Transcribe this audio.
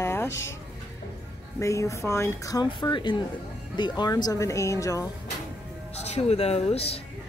May you find comfort in the arms of an angel. There's two of those.